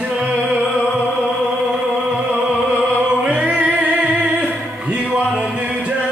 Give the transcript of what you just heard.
With you on a new day.